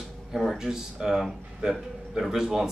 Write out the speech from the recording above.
Hemorrhages that are visible on